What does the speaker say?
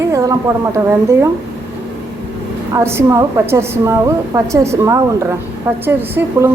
அதெல்லாம் போட மாட்டேன். வெந்தயம், அரிசி மாவு, பச்சரிசி மாவு, பச்சரிசி மாவுன்றேன், பச்சரிசி.